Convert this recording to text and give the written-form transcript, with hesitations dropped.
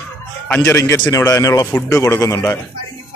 5 റിങ്കറ്റ്സിന് ഇവിടെ അതിനുള്ള ഫുഡ് കൊടുക്കുന്നുണ്ട്.